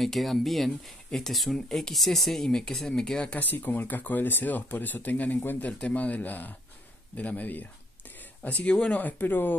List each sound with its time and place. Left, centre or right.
0.0 s speech: centre
3.3 s speech: left
5.7 s speech: left